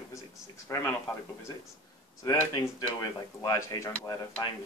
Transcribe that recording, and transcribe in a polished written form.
Physics, experimental particle physics. So they're the things that deal with like the Large Hadron Collider, finding the